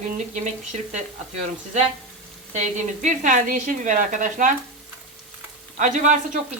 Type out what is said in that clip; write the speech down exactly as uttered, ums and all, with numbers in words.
Günlük yemek pişirip de atıyorum size. Sevdiğimiz bir tane de yeşil biber arkadaşlar. Acı varsa çok güzel.